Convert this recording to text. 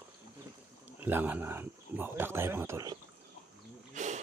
Kailangan na mautak tayo mga tol.